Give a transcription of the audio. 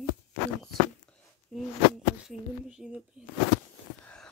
Nossa, não consigo mexer.